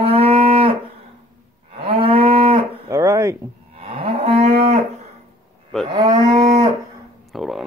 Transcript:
All right. But hold on.